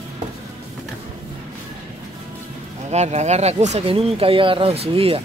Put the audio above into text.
Agarra, agarra cosas que nunca había agarrado en su vida.